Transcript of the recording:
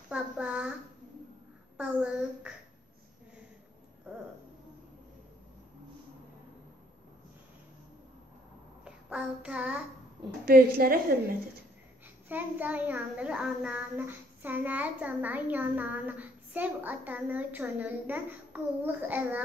Baba, balıq, balta. Böyüklərə hörmət et. Sən can yandır anana, sənə canan yanana. Sev atanı könüldən, qulluq elə.